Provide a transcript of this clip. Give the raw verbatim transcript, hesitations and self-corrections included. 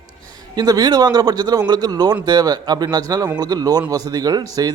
இந்த வீடு வாங்குற பட்சத்தில் உங்களுக்கு லோன் தேவை அப்படின்னாச்சுனால உங்களுக்கு லோன் வசதிகள் செய்து.